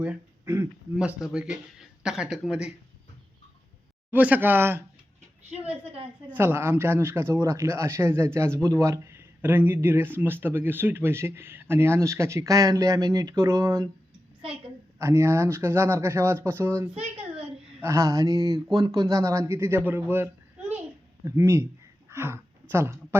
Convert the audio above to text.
मस्तपैकी टकाटकमध्ये. बसा का. शुभ सकाळ सगळ्यांना. चला, आमच्या अनुष्काचं उरकलं. आज शाळेत जायचं. आज बुधवार. रंगीत ड्रेस, मस्तपैकी स्वीट पैसे. आणि अनुष्काची काय आणले आम्ही नीट करून? सायकल. आणि अनुष्का जाणार कशा आजपासून? सायकलवर. हा, आणि कोण कोण जाणार आणखी तिच्याबरोबर? मी. मी. हा, चला.